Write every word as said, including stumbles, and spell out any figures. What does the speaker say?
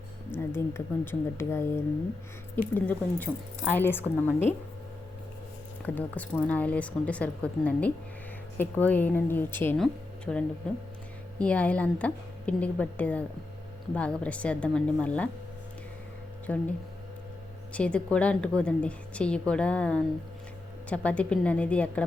అది ఇంకా కొంచెం గట్టిగా అయ్యింది. ఇప్పుడు ఇందులో కొంచెం ఆయిల్ వేసుకుందామండి. కొద్దిగా ఒక స్పూన్ ఆయిల్ వేసుకుంటే సరిపోతుందండి. ఎక్కువ వేయనండి, యూజ్ చేయను. చూడండి, ఇప్పుడు ఈ ఆయిల్ అంతా పిండికి పట్టేదాకా బాగా ప్రెస్ చేద్దామండి. మళ్ళీ చూడండి, చేతికి కూడా అంటుకోదండి. చెయ్యి కూడా చపాతీ పిండి అనేది ఎక్కడ.